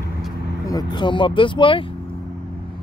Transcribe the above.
I'm gonna come up this way.